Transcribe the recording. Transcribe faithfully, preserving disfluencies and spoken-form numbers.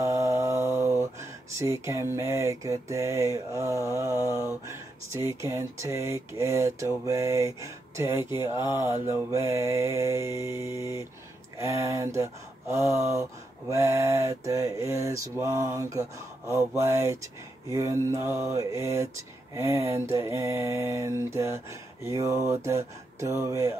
Oh, she can make a day. Oh, she can take it away, take it all away. And oh, whether it's wrong or right, you know it in the end. You'd do it.